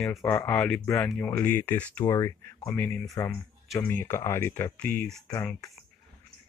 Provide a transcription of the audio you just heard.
For all the brand new latest story coming in from Jamaica Auditor. Please, thanks.